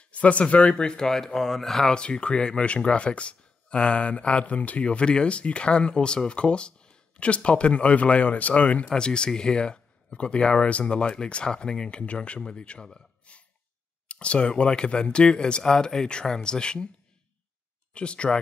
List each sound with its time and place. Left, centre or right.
0.0 s speech: left
17.9 s speech: left